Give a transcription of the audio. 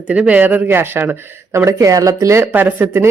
വേറൊരു ക്യാഷാണ്. നമ്മുടെ കേരളത്തില് പരസ്യത്തിന്.